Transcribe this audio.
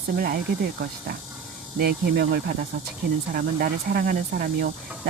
알게 될 것이다. 내 계명을 받아서 지키는 사람은 나를 사랑하는 사람이요.